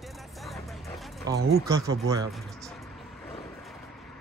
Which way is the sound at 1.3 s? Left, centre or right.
Centre.